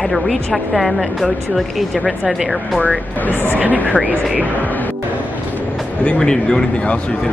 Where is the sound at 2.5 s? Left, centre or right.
Left.